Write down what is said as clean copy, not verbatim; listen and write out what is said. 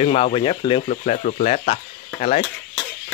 យើងមកវិញហើយភ្លៀងភ្លឹបផ្លែតភ្លឹបផ្លែតតាឥឡូវ។